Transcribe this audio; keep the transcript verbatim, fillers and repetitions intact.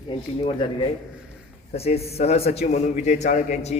यांची निवड झालेली आहे. तसेच सहसचिव म्हणून विजय चाळक यांची.